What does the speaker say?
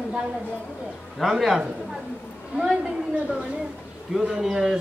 राम्रै आएको छ। मैले देख्दिनँ त भने। त्यो त नि।